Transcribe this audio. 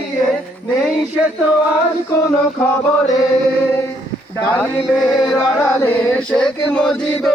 নেই সে তো আর কোনো খবরে। ডালিমের আড়ালে শেখ মুজিব।